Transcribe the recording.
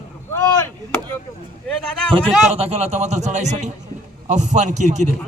प्रत्युत्तर दाखल आता मात्र चढाईसाठी अफान किरकिरे.